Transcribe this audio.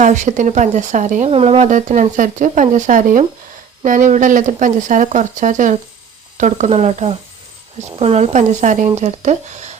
ആവശ്യത്തിന് പഞ്ചസാരയും നമ്മൾ മധുരത്തിനനുസരിച്ച് പഞ്ചസാരയും, ഞാനിവിടെ എല്ലാത്തിനും പഞ്ചസാര കുറച്ചാണ് ചേർത്ത് കൊടുക്കുന്നുള്ളൂ കേട്ടോ. ഒരു സ്പൂണോളം പഞ്ചസാരയും ചേർത്ത്.